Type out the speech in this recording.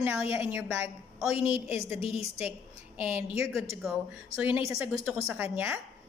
In your bag. All you need is the DD stick and you're good to go. So yun na isa sa gusto ko sa kanya.